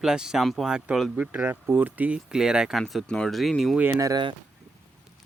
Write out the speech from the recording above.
Plus shampoo ಹಾಕಿ ತೊಳೆದು ಬಿಟ್ರೆ ಪೂರ್ತಿ ಕ್ಲಿಯರಾಗಿ ಕಾಣಿಸುತ್ತೆ ನೋಡ್ರಿ. ನೀವು ಏನಾರ.